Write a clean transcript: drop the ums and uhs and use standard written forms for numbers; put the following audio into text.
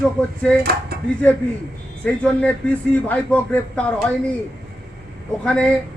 করছে বিজেপি, সেই জন্যে পিসি ভাইপো গ্রেপ্তার হয়নি। ওখানে।